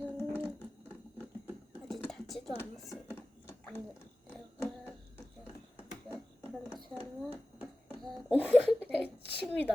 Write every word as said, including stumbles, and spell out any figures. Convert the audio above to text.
아직 닿지도 않았어요. 침이.